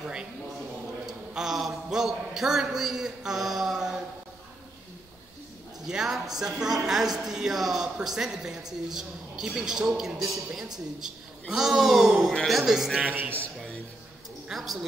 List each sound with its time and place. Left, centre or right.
0.0 s a sound: centre
1.0 s a man's voice: centre
5.9 s a woman's voice: centre
13.0 s a man's voice: right
14.5 s a man's voice: centre